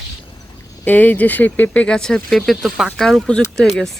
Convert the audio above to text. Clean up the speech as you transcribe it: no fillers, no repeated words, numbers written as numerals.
এই যে সেই পেঁপে গাছের পেঁপে তো পাকার উপযুক্ত হয়ে গেছে।